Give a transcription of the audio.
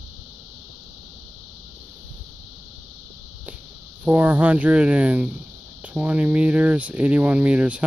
420 meters, 81 meters.